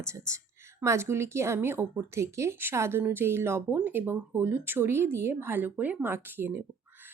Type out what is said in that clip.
আছে। মাছগুলিকে আমি ওপর থেকে স্বাদ অনুযায়ী লবণ এবং হলুদ ছড়িয়ে দিয়ে ভালো করে মাখিয়ে নেব।